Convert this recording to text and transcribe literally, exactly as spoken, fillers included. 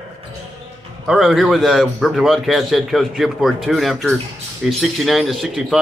All right, we're here with uh, Bremerton Wildcats head coach Jim Fortune after a sixty-nine to sixty-five.